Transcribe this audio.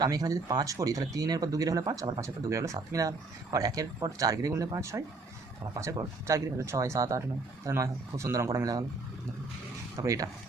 আমি এখানে যদি 5 করি, তাহলে 3-এর পর 2 গিরে হলে 5, আবার 5-এর পর 2 গিরে হলে 7, মিলে গেল। আবার 1-এর পর 4 গিরে গুনলে 5 হয়, আবার 5-এর পর 4 গিরে হলে 6, 7, 8, 9, তাহলে 9 হয়। খুব সুন্দর অঙ্কটা মিলে গেল। তারপরে এটা।